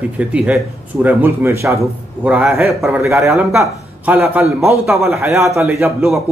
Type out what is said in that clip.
की खेती है। सूरह मुल्क में इरशाद हो रहा है परवरदिगार आलम का, खलक़ल मौत वल हयात।